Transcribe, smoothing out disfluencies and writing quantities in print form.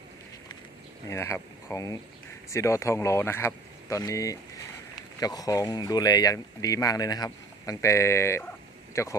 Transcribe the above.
นี่นะครับของซีดอทองหล่อนะครับ ตอนนี้ เจ้าของดูแลอย่างดีมากเลยนะครับ ตั้งแต่ เจ้าของ